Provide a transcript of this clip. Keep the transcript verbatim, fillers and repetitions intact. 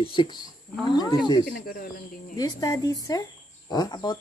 Six species. Pinag-aralan din niya. Do you study, sir? Huh? About